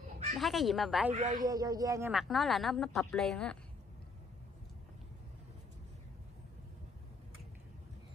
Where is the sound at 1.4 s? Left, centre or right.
Centre.